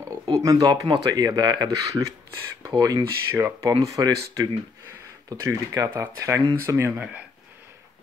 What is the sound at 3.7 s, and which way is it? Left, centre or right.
Speech, right.